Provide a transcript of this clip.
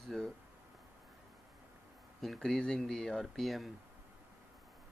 Increasing the RPM.